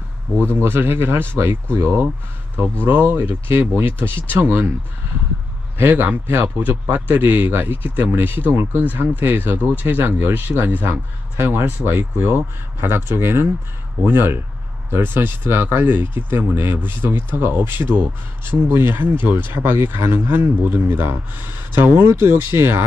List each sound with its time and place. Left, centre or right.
0.4 s speech: right
5.8 s speech: right